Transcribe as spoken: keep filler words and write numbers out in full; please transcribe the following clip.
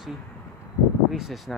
See, at least it's not.